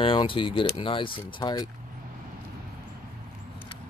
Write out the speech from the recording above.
Around till you get it nice and tight.